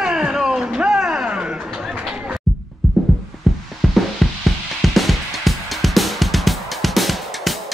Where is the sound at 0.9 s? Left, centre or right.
Centre.